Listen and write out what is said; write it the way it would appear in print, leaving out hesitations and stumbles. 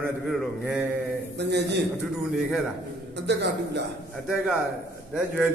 နဲ့တပည့်တော်ငယ် တငယ်ချင်း အတူတူနေခဲ့တာ။ အသက်ကတူလား။ အသက်ကတဲ့ရွယ်။